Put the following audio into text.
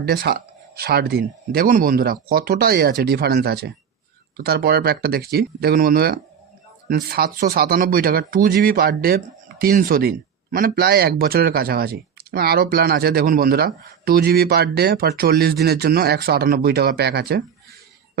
Day 60 দিন। দেখুন বন্ধুরা, কতটা এ আছে, ডিফারেন্স আছে। তো তারপরের প্যাকটা দেখছি। দেখুন বন্ধুরা, 797 টাকা, 2 GB per day, 300 দিন, মানে প্রায় এক বছরের কাছাকাছি। এবং আরও প্ল্যান আছে। দেখুন বন্ধুরা, 2 GB per day for 40 দিনের জন্য 198 টাকা প্যাক আছে।